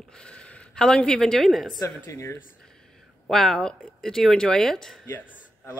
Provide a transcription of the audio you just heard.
How long have you been doing this? 17 years. Wow. Do you enjoy it? Yes. I